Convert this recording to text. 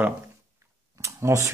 Voilà. Ensuite,